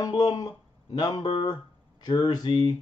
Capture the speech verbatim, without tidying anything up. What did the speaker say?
Emblem, number, jersey.